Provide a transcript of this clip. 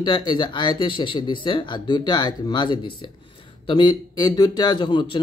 এই যে আয়াতের শেষে দিছে আর দুইটা আয়াতের মাঝে দিছে। তো আমি এই দুইটা যখন উচ্চারণ